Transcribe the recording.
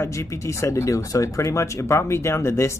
GPT said to do. So it pretty much, it brought me down to this.